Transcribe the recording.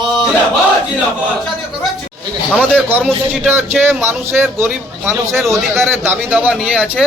আমাদের কর্মসূচিটা হচ্ছে মানুষের, গরিব মানুষের অধিকারের দাবি দাওয়া নিয়ে আছে।